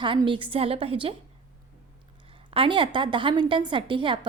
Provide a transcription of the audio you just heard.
छान मिक्स झालं पाहिजे. आणि आता 10 मिनिटांसाठी हे आपण